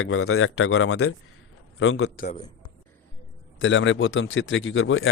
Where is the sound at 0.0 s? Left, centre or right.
Left.